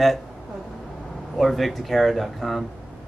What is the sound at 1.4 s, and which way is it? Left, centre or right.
A man's voice, centre.